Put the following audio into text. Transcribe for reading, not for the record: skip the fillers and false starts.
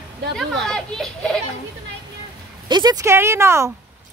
The blue one. Is it scary now?